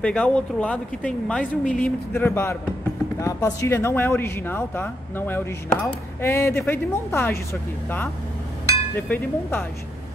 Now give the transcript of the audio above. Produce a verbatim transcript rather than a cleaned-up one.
Pegar o outro lado que tem mais de um milímetro de rebarba. Tá? A pastilha não é original, tá? Não é original. É defeito de montagem isso aqui, tá? Defeito de montagem.